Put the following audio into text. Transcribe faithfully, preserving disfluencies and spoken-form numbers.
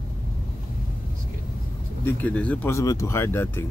Deacon, is it possible to hide that thing?